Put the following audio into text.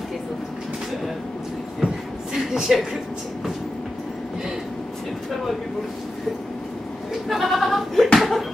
絶対負ける。